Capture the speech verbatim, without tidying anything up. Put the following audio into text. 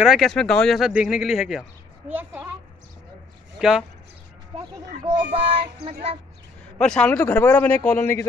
रहा है क्या इसमें गांव जैसा देखने के लिए है क्या? यस है। क्या? जैसे कि गोबर, मतलब। पर सामने तो घर वगैरह बने कॉलोनी की।